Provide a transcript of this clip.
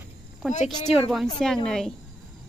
खनसे खिथिहरबावनोसै आं नै।